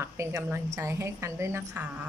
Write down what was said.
เป็นกำลังใจให้กันด้วยนะคะ